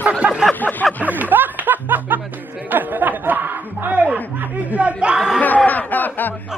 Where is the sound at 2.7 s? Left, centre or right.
Right; by 5.4 s centre.